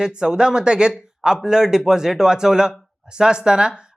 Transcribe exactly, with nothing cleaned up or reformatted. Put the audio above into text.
चौदा मतं घेत आपलं डिपॉझिट वाचवलं. असं असताना.